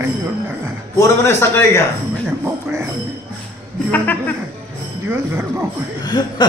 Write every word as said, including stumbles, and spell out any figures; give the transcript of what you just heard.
घेऊन टाका. पोरं म्हणे सकाळी घ्या. म्हणजे मोकळे आम्ही दिवसभर, दिवसभर मोकळे.